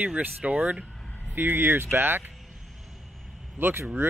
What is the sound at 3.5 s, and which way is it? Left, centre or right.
Speech, right.